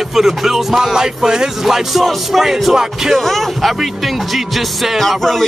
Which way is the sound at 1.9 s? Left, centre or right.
Centre.